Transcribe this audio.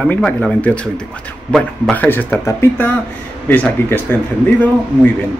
La misma que la 2824. Bueno, bajáis esta tapita, veis aquí que está encendido, muy bien.